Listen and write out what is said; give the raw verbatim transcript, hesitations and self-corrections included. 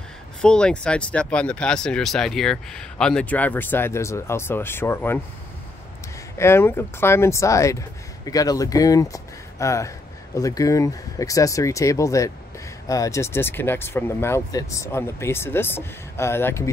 Full length side step on the passenger side here. On the driver's side, there's a, also a short one. And we can climb inside. We got a Lagun, uh, a Lagun accessory table that uh, just disconnects from the mount that's on the base of this. Uh, that can be